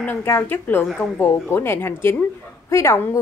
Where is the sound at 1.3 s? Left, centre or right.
Left.